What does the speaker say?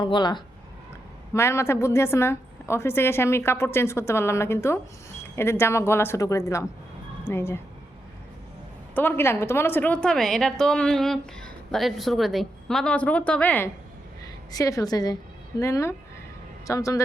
গলা। মায়ের মাথায় বুদ্ধি আছে না, অফিসে গেছে আমি কাপড় চেঞ্জ করতে পারলাম না, কিন্তু এদের জামা গলা ছোটো করে দিলাম। এই যে তোমার কি লাগবে? তোমারও ছোটো করতে হবে? এটা তো একটু শুরু করে দিই। মা, তোমার ছোটো করতে হবে? ছিঁড়ে ফেলছে যে, দেন না চমচম।